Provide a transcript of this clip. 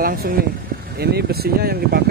Langsung nih, ini besinya yang dipakai.